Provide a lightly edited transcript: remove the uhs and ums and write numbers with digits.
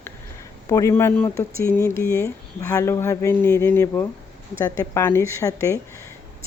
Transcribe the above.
পরিমাণ মতো চিনি দিয়ে ভালোভাবে নেড়ে নেব, যাতে পানির সাথে।